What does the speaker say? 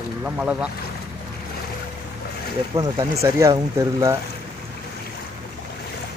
எல்லாம் மழை தான். எப்போ இந்த தண்ணி சரியாகும் தெரில.